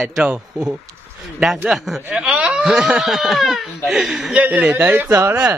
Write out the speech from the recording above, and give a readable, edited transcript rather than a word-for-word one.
Rau. Dag xwb. Li tau ib txog na.